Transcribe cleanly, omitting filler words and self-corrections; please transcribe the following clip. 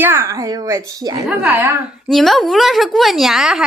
样，哎呦我天！你看咋样？你们无论是过年还。